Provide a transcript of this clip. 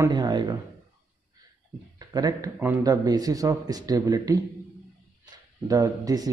यहाँ आएगा, correct. On the basis of stability, this.